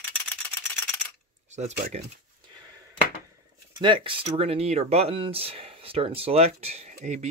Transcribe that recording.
So that's back in. Next, we're going to need our buttons. Start and select, A, B,